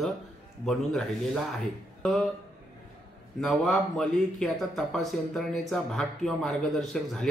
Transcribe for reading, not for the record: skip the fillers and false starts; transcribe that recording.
बनून राहिलेला आहे. नवाब मलिक हे आता तपास यंत्रणेचा भाग किंवा मार्गदर्शक झाले.